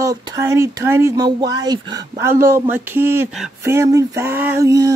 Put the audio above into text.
Love Tiny. Tiny's my wife. I love my kids. Family value.